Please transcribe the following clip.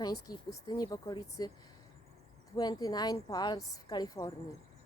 Pustyni w okolicy 29 Palms w Kalifornii.